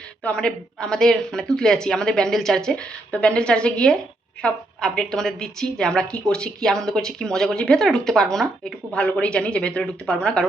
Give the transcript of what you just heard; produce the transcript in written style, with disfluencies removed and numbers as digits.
তো আমাদের আমাদের মানে তুতলে আছি আমাদের ব্যান্ডেল চার্চে। তো ব্যান্ডেল চার্চে গিয়ে সব আপডেট তোমাদের দিচ্ছি যে আমরা কি করছি, কি আনন্দ করছি, কি মজা করছি। ভেতরে ঢুকতে পারবো না, এটুকু ভালো করেই জানি যে ভেতরে ঢুকতে পারবো না, কারণ।